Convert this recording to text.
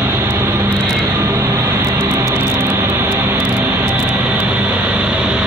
(no speech)